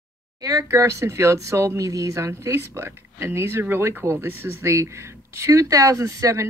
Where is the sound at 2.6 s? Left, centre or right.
Right.